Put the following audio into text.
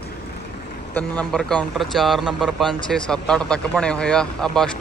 3 number counter, 4 number, 5، 6، 7، 8 تک بنے ہوئے آ۔ آ بس۔